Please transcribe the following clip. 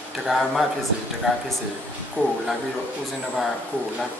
ဒကာမဖြစ်စေ ဒကာဖြစ်စေ ကိုယ့်ကိုလာပြီးတော့ ဦးဇင်းတစ်ပါး ကိုယ့်ကိုလာ